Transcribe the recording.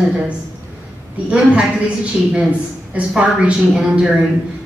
The impact of these achievements is far-reaching and enduring.